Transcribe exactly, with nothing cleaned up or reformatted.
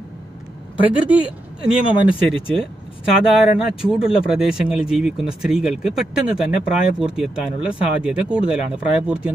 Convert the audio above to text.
പ്രകൃതി നിയമമനുസരിച്ച് സാധാരണ ചൂടുള്ള പ്രദേശങ്ങളിൽ ജീവിക്കുന്ന സ്ത്രീകൾക്ക് പെട്ടെന്ന് തന്നെ പ്രായപൂർത്തി എത്താനുള്ള സാധ്യത കൂടുതലാണ്. പ്രായപൂർത്തി.